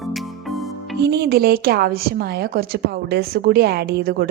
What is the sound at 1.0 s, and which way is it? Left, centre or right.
A woman's voice, right.